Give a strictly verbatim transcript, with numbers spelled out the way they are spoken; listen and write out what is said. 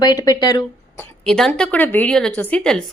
బయటపెట్టారు? ఇదంతా కూడా వీడియోలో చూసి తెలుసు.